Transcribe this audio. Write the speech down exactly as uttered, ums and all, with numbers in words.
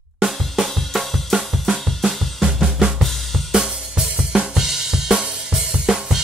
(no speech)